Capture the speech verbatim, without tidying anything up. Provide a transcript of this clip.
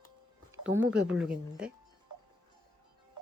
너무 배부르겠는데?